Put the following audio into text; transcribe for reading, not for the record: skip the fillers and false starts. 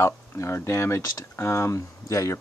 Or damaged. Yeah, your